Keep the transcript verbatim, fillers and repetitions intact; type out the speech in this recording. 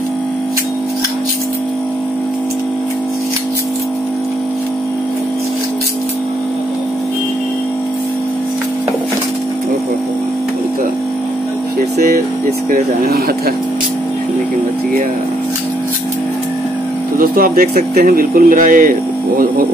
ओहो, तो फिर से स्क्रैच आने वाला था लेकिन बच गया। तो दोस्तों आप देख सकते हैं बिल्कुल मेरा ये।